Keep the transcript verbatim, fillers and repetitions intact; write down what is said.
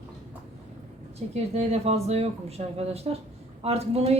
Çekirdeği de fazla yokmuş arkadaşlar. Artık bunu